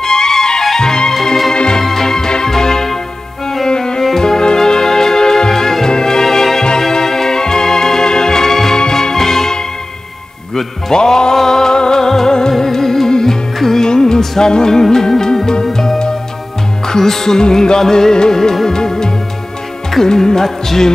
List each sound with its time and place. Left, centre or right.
0.0 s music: left
1.8 s music: centre
6.8 s organ: centre
8.7 s music: left